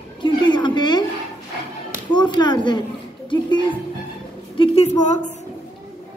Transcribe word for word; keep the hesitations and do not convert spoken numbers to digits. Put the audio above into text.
क्योंकि यहाँ पे फोर फ्लावर्स हैं। Tick this, tick this box.